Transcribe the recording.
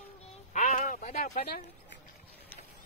हाँ, हाँ, बनाओ, बनाओ।